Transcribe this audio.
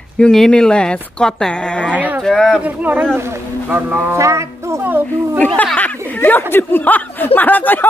Yo ngene le, skot eh. Satu, dua. Yo cuma malah koyo.